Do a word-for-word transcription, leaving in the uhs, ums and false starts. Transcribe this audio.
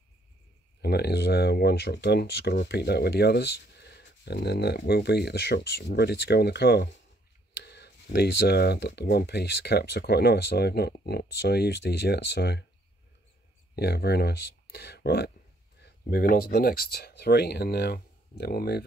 And that is uh, one shock done. Just got to repeat that with the others, and then that will be the shocks ready to go on the car. These uh, the, the one piece caps are quite nice. I've not not uh, used these yet, so yeah, very nice. Right, moving on to the next three, and now then we'll move.